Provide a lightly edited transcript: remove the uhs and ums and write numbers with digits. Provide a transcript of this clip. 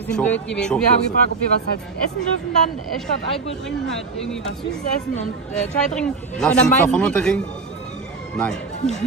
Bisschen blöd gewesen. Wir haben gefragt, ob wir was halt essen dürfen dann, statt Alkohol trinken, halt irgendwie was Süßes essen und Chai trinken. Lass uns davon unterreden? Nein.